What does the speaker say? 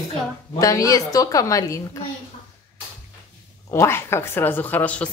Там есть только малинка. Ой, как сразу хорошо.